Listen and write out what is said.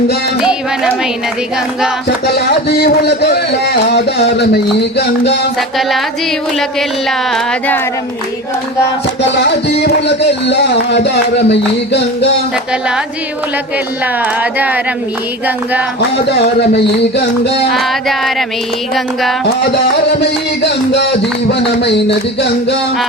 జీవనమైనది గంగా. సకల జీవులకెల్లా ఆధారమై గంగా. సకల జీవులకెల్లా ఆధారం ఈ గంగా. సకల జీవులకెల్లా ఆధారమై గంగా. సకల జీవులకెల్లా ఆధారం ఈ గంగా. ఆధారమై గంగా. ఆధారమే ఈ గంగా. ఆధారమై గంగా, జీవనమైనది గంగా.